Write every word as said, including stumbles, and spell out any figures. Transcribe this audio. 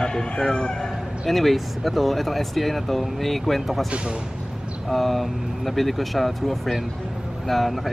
Natin. Pero anyways, ito, itong S T I na to, may kwento kasi to. Um, nabili ko siya through a friend na naka